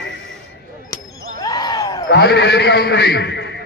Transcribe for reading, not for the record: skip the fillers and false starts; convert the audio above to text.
కాడి రెడీగా ఉంది.